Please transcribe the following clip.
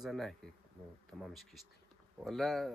نه که مو تمامش کشت کنیم. والا.